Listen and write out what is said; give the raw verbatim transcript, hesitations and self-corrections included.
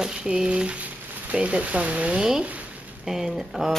She created for me, and uh,